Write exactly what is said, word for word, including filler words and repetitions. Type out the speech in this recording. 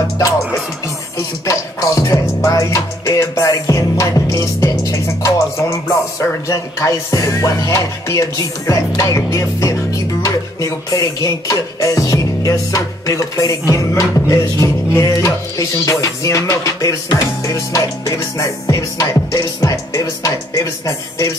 Dog, S C P, Haitian pack, cross tracks, by you. Everybody getting money, me and Step chasing cars on them blocks, serving junkie, Kaya City, one hand, B F G, Black Flag, get fit, keep it real, nigga play that getting killed, S G, yes sir, nigga play that getting murdered, S G, hell yeah, Haitian boy, Z M L, baby snipe, baby snipe, baby snipe, baby snipe, baby snipe, baby snipe, baby snipe, baby.